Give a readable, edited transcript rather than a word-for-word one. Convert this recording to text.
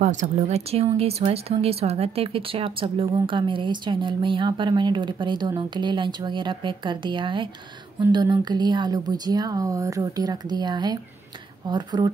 आप सब लोग अच्छे होंगे, स्वस्थ होंगे। स्वागत है फिर से आप सब लोगों का मेरे इस चैनल में। यहाँ पर मैंने डोली परी दोनों के लिए लंच वगैरह पैक कर दिया है। उन दोनों के लिए आलू भुजिया और रोटी रख दिया है और फ्रूट।